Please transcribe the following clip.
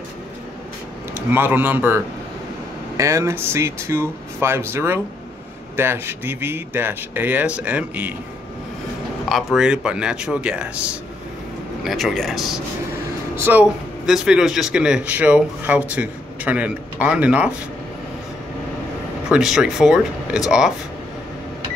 Model number NC250-DV-ASME. Operated by natural gas. Natural gas. So this video is just going to show how to turn it on and off. Pretty straightforward. It's off.